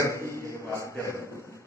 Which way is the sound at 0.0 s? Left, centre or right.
Left.